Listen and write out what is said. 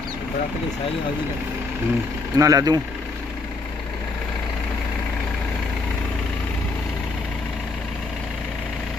ना ला दूं।